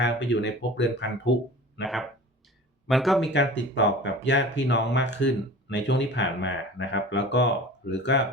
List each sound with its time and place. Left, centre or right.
0.0 s speech: left
1.8 s speech: centre
3.3 s speech: left